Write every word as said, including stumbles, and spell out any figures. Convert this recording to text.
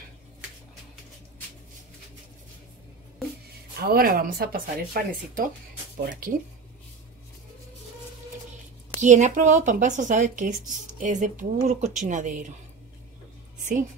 Ahora vamos a pasar el panecito por aquí. Quien ha probado pambazo sabe que esto es de puro cochinadero. ¿Sí?